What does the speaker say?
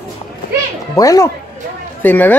Bueno, si me ven.